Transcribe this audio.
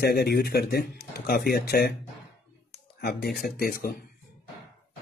अगर यूज करते हैं तो काफ़ी अच्छा है, आप देख सकते हैं इसको।